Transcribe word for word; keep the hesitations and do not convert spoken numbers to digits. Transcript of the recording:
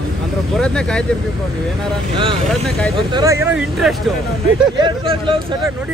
ಅಂದ್ರೆ ಬರೋದನ್ನೇ ಕಾಯ್ತಿರ್ತೀವಿ ಬ್ರೋ, ನೀವು ಏನಾರ ಬರೋದನ್ನೇ ಕಾಯ್ತಿರ್ತೀವಿ. ಒಂಥರ ಏನೋ ಇಂಟ್ರೆಸ್ಟ್ ನೋಡಿ.